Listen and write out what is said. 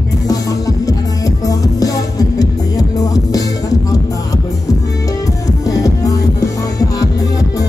เมียเรามันละเอียดในตัวยกให้เป็นเมียหลวงฉันทำตาบึง แค่กายมันตายจากเหลือเกิ